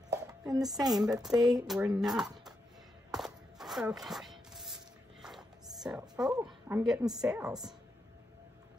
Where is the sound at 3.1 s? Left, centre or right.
Centre.